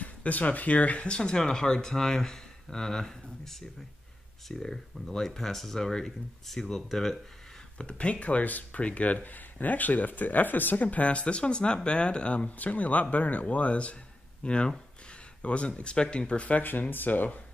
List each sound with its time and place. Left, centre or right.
0.0 s speech: left; by 7.2 s centre
7.7 s speech: left